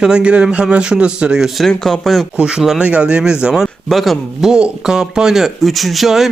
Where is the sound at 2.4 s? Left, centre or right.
Centre.